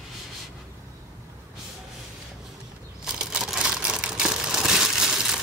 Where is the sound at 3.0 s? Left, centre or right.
Centre.